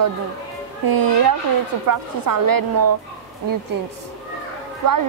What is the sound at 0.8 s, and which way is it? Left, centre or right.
A woman's voice, right.